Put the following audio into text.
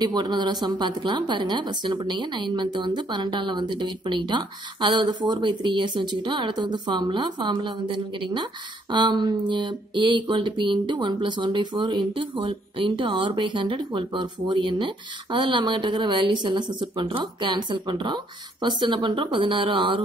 போட்டுனதோட some பார்த்துக்கலாம். பாருங்கள், first என்ன பண்ணீங்க, 9 மந்த் வந்து 12ஆல் வந்து டிவைட் பண்ணிக்கிட்டோம். அதை வந்து 4/3 இயர்ஸ் வச்சுக்கிட்டோம். அடுத்து வந்து ஃபார்முலா வந்து என்னன்னு கேட்டிங்கன்னா, A equal to P into 1 plus 1 by 4 into whole into R by 100 whole power 4 n. அதில் நம்ம கிட்ட இருக்கிற வேல்யூஸ் எல்லாம் சப்ஸ்டிட் பண்ணுறோம், கேன்சல் பண்ணுறோம். ஃபர்ஸ்ட் என்ன பண்ணுறோம், 16 6.